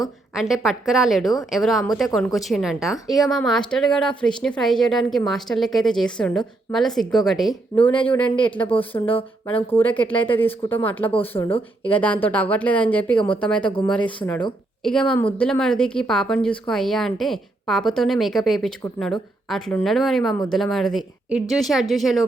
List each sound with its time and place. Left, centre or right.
0.3 s speech: centre
11.4 s speech: left
11.9 s speech: centre
13.7 s speech: centre
14.8 s speech: centre